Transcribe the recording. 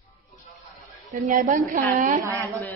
เป็นไงบ้างคะ มากเลย